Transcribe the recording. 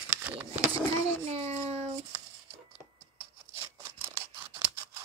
Okay, let's cut it now.